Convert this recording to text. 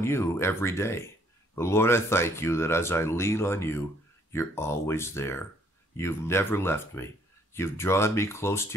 You every day. But Lord, I thank you that as I lean on you, you're always there. You've never left me. You've drawn me close to